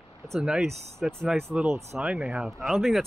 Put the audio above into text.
That's a nice little sign they have. I don't think that's